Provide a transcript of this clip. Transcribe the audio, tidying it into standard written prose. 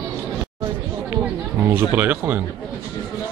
Он уже проехал, наверное.